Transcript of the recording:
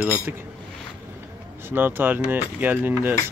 Artık. Sınav tarihine geldiğinde.